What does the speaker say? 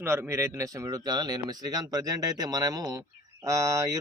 మీ రైతు నేస్తం YouTube channel. నేను మీ శ్రీకాంత్. ప్రజెంట్ అయితే మనము ఈ